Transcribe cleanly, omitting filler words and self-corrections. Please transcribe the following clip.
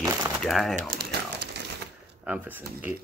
Get down, y'all. I'm fixing to get